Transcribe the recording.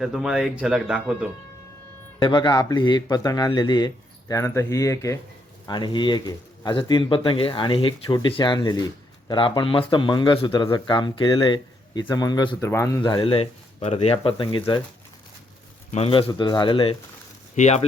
तर तुम्हाला एक झलक दाखवतो. हे बघा, आपली ही एक पतंग आणलेली आहे, त्यानंतर ही एक आहे आणि ही एक आहे, अशा तीन पतंग आहे आणि ही एक छोटीशी आणलेली आहे. तर आपण मस्त मंगळसूत्राचं काम केलेलं आहे. हिचं मंगळसूत्र बांधून झालेलं आहे. परत या पतंगीचं मंगळसूत्र झालेलं आहे. ही आपली.